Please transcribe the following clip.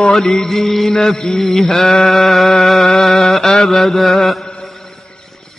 خالدين فيها أبدا.